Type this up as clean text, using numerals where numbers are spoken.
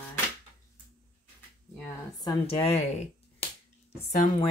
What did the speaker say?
Yeah, someday, some way.